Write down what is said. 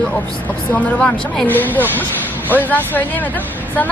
Opsiyonları varmış ama ellerinde yokmuş. O yüzden söyleyemedim. Sana.